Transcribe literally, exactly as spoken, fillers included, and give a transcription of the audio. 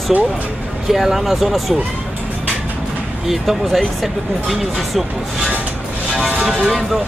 Sul, que é lá na Zona Sul. E estamos aí sempre com vinhos e sucos, distribuindo.